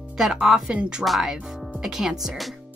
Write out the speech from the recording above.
that often drive a cancer.